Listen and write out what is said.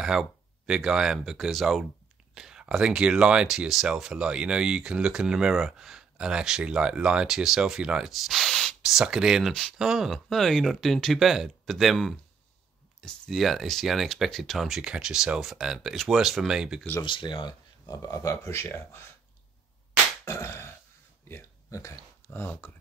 How big I am, because I think you lie to yourself a lot. You know, you can look in the mirror and actually like lie to yourself. You like suck it in and, oh, you're not doing too bad. But then it's the unexpected times you catch yourself. But it's worse for me because obviously I push it out. Yeah, okay. Oh, I've got to